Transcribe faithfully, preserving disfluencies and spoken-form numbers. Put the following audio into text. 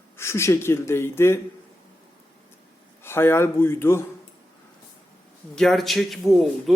Şu şekildeydi. Hayal buydu. Gerçek bu oldu.